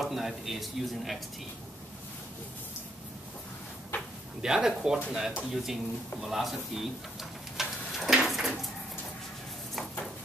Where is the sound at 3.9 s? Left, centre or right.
Left.